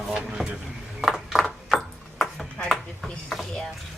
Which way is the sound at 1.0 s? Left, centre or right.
Centre.